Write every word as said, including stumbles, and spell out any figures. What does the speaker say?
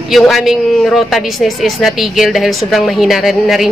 Yung aming rota business is natigil dahil sobrang mahina rin, na rin.